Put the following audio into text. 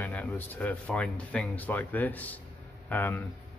It was to find things like this.